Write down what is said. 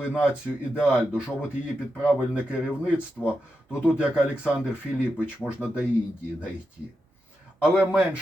Націю ідеально, що от її під правильне керівництво, то тут, як Олександр Філіппич, можна до Індії дойти. Але менш.